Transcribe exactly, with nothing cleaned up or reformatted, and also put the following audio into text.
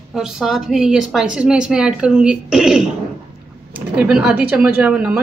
और साथ में ये स्पाइसेस मैं इसमें ऐड करूँगी। तकरीबन आधी चम्मच जो है वो नमक।